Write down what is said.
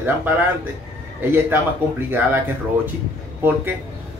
Dan para adelante. Ella está más complicada que Rochy, porque